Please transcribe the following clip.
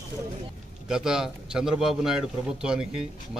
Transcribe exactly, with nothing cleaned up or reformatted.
గత చంద్రబాబు నాయుడు ప్రభుత్వానికి.